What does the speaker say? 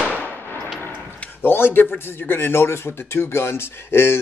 The only differences you're going to notice with the two guns is